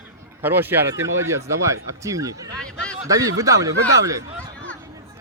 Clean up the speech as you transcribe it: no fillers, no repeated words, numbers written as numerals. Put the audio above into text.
Хорош, Яра, ты молодец, давай, активней. Дави, выдавливай, выдавливай.